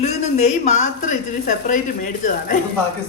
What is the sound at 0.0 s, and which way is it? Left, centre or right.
A woman's voice, centre.